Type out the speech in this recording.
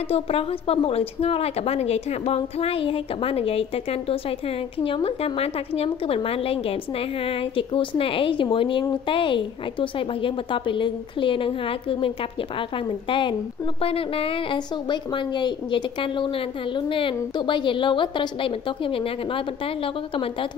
តួប្រុសធ្វើមុខឡើងឆ្ងល់ហើយក៏បាននិយាយថាបងថ្លៃហើយក៏បាននិយាយទៅកាន់តួស្រីថាខ្ញុំចាំបានថាខ្ញុំគឺមិនបានលេងហ្គេមស្នេហាជាគូស្នេហ៍អីជាមួយនាងនោះទេហើយតួស្រីរបស់យើងបន្ទាប់ពីលឺឃ្លានឹងហើយគឺមានការភ្ញាក់ផ្អើលខ្លាំងមែនទែននៅពេលហ្នឹងដែរស៊ូប៊ីក៏បាននិយាយទៅកាន់លូណានថាលូណានទោះបីជាលោកត្រូវស្ដីបន្ទោសខ្ញុំយ៉ាងណាក៏ដោយប៉ុន្តែលោកក៏មិនត្រូវ។